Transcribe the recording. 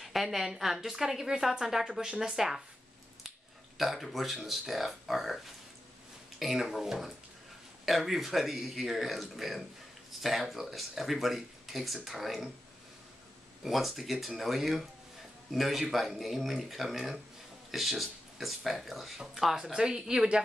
And then just kind of give your thoughts on Dr. Bush and the staff. Dr. Bush and the staff are A number one. Everybody here has been fabulous. Everybody takes the time, wants to get to know you, knows you by name when you come in. It's fabulous. Awesome. So you would definitely